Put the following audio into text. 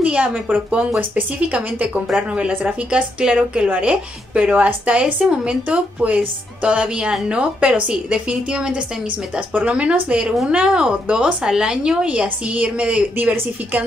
Día me propongo específicamente comprar novelas gráficas, claro que lo haré, pero hasta ese momento pues todavía no, pero sí, definitivamente está en mis metas, por lo menos leer una o dos al año y así irme diversificando.